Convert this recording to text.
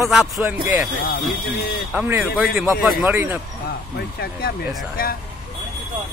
આપશો એમ કે અમને કોઈ દી મફત મળી નથી. પૈસા ક્યાં મેળે ક્યાં?